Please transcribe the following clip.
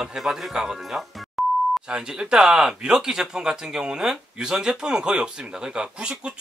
해봐 드릴까 하거든요. 자, 이제 일단 밀워키 제품 같은 경우는 유선 제품은 거의 없습니다. 그러니까 99.